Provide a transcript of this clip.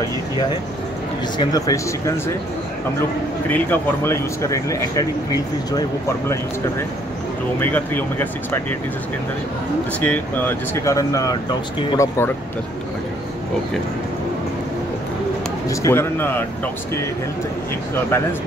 ये किया है, जिसके अंदर फ्रेश चिकन है। हम लोग क्रिल का फार्मूला यूज़ कर रहे हैं, anti krill fish जो है वो फार्मूला यूज़ कर रहे हैं, जो omega 3 omega 6 fatty acids इसके अंदर है, जिसके कारण डॉग्स के थोड़ा प्रोडक्ट ओके जिसके कारण डॉग्स के हेल्थ एक बैलेंस।